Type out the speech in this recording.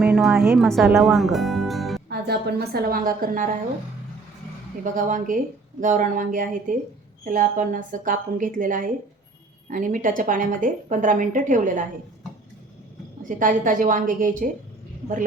Menu आहे मसाला वांग. आज आपण मसाला वांगा करणार आहोत. हे बघा वांगे, गावरान वांगे आहे ते. त्याला आपण असं कापून घेतलेलं आहे आणि मिठाच्या पाण्यामध्ये 15 मिनटं ठेवलेलं आहे. असे ताजे ताजे वांगे घ्यायचे. भरले.